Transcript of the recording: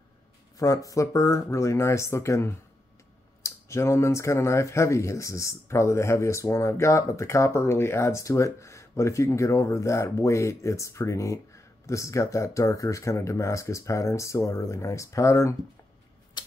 Front flipper, really nice looking gentleman's kind of knife. Heavy. This is probably the heaviest one I've got, but the copper really adds to it. But if you can get over that weight, it's pretty neat. This has got that darker kind of Damascus pattern, still a really nice pattern.